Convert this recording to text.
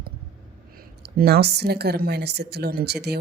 నాశనకరమైన స్థితిలో నుంచి దేవుడు.